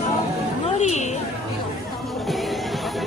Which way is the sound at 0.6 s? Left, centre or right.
Left.